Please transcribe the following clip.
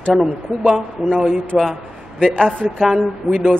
Mkutano mkubwa unaoitwa The African Widows.